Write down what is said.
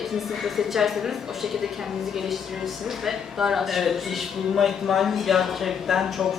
İkinci sınıfta seçerseniz o şekilde kendinizi geliştirirsiniz ve daha rahat Evet, iş bulma ihtimaliniz gerçekten çok.